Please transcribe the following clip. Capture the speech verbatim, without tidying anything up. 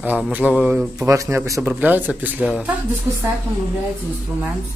А можливо, поверхня якось обробляється після. Так, дискосектом обробляється інструмент.